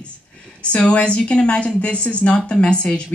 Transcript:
So as you can imagine, this is not the message.